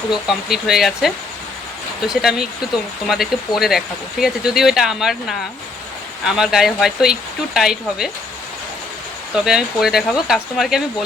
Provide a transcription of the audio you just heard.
পুরো কমপ্লিট হয়ে গেছে। তো সেটা আমি একটু তোমাদেরকে পরে দেখাবো, ঠিক আছে? যদিও এটা আমার না, আমার গায়ে হয়তো একটু টাইট হবে, তবে আমি পরে দেখাবো। কাস্টমারকে আমি।